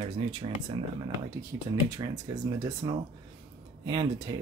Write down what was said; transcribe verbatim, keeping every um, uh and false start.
There's nutrients in them, and I like to keep the nutrients because it's medicinal and it tastes.